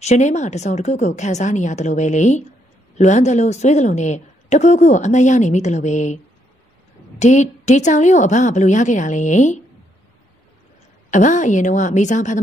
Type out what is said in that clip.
ရှင်ထဲမှာတစုံတစ်ခုကိုခံစားနေရတယ်လို့ပဲလေ။လွမ်းတယ်လို့ဆွေးတယ်လို့နဲ့တခုခုကိုအမတ်ရနေမိတယ်လို့ပဲ။ဒီကြောင်လေးကိုအဘကဘယ်လိုရခဲ့တာလဲယင်။အဘအရင်တော့မိချောင်းဖမ်း